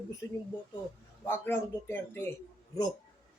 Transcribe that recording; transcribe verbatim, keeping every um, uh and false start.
Gusto niyong boto. Wag lang Duterte. Group.